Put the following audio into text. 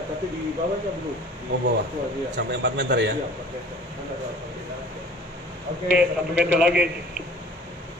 Tapi di bawahnya belum. Oh, bawah. Iya. Sampai 4 meter ya? Iya, 4 meter. Kan ada perbedaan. Oke, 1 meter lagi.